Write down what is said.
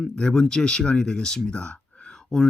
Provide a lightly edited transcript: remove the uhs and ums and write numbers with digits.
네 번째 시간이 되겠습니다. 오늘